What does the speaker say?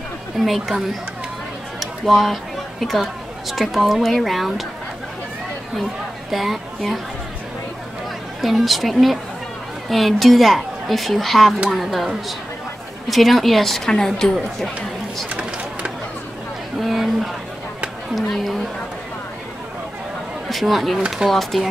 And make a strip all the way around, like that, yeah. Then straighten it and do that if you have one of those. If you don't, you just kind of do it with your hands. And you, if you want, you can pull off the